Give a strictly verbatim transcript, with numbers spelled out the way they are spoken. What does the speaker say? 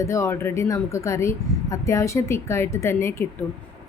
Already നമുക്ക് കറി അത്യാവശ്യം തിക്കായിട്ട് തന്നെ കിട്ടും.